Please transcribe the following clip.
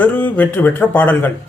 பெரு வெற்றி பெற்ற பாடல்கள்.